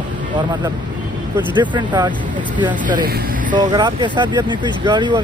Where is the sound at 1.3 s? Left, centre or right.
Centre.